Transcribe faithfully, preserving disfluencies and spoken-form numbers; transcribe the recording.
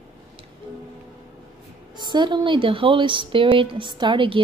Suddenly, the Holy Spirit started giving.